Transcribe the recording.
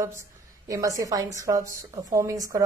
Emulsifying scrubs, foaming scrub.